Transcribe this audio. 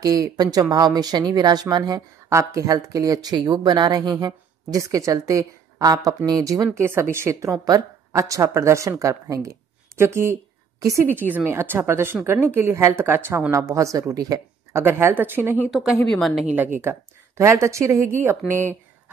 के पंचम भाव में शनि विराजमान है, आपके हेल्थ के लिए अच्छे योग बना रहे हैं, जिसके चलते आप अपने जीवन के सभी क्षेत्रों पर अच्छा प्रदर्शन कर पाएंगे। क्योंकि किसी भी चीज में अच्छा प्रदर्शन करने के लिए हेल्थ का अच्छा होना बहुत जरूरी है। अगर हेल्थ अच्छी नहीं तो कहीं भी मन नहीं लगेगा। तो हेल्थ अच्छी रहेगी, अपने